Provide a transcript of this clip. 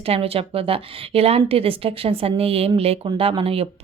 టైంలో చెప్పకూడదా, ఇలాంటి రిస్ట్రిక్షన్స్ అన్నీ ఏం లేకుండా మనం ఎప్పుడు.